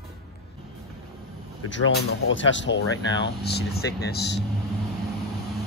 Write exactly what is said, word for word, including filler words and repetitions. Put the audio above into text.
They're drilling the whole test hole right now. See the thickness.